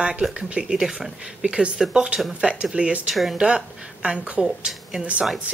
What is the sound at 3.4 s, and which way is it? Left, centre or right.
Speech, centre.